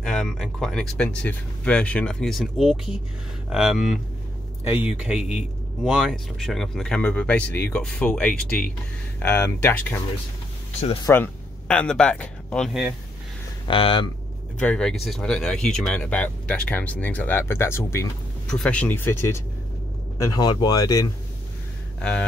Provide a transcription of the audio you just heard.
And quite an expensive version. I think it's an Aukey, Aukey. It's not showing up on the camera, but basically you've got full HD dash cameras to the front and the back on here. Very, very good system. I don't know a huge amount about dash cams and things like that, but that's all been professionally fitted and hardwired in.